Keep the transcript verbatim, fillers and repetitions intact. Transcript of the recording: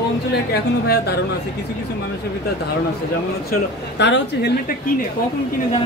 অঞ্চলে এখনো ভাইয়া ধারণা আছে, কিছু কিছু মানুষের ভিতরে ধারণা আছে, যেমন হচ্ছে হলো তারা হচ্ছে হেলমেটটা কিনে কখন কিনে জানেন?